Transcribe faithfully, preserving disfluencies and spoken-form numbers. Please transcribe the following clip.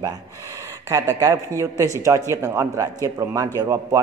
បាទខេត្តតាកែវភ្ញៀវទេសចរជាតិនិងអន្តរជាតិប្រមាណជារាប់ពាន់។